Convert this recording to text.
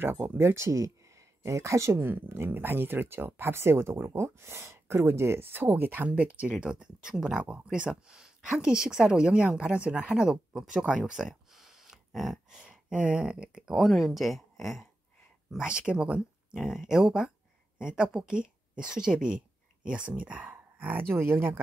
멸치 칼슘 많이 들었죠. 밥새우도 그러고, 그리고 이제 소고기 단백질도 충분하고, 그래서 한 끼 식사로 영양 밸런스는 하나도 부족함이 없어요. 오늘 이제 맛있게 먹은 애호박 떡볶이 수제비였습니다. 아주 영양가.